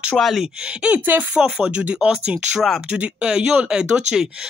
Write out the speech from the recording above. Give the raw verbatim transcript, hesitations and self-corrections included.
Actually, e take fall for Judy Austin trap, Judy uh, Yul Edochie.